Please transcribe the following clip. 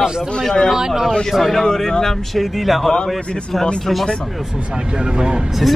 Araba şöyle öğrenilen bir şey değil. Yani arabaya binip kendin keşfetmiyorsun sanki arabayı.